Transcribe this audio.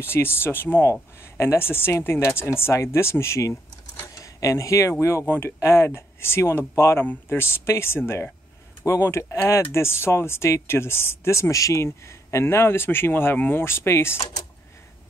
You see it's so small, and that's the same thing that's inside this machine. And here we are going to add, see on the bottom, there's space in there. We're going to add this solid state to this machine, and now this machine will have more space.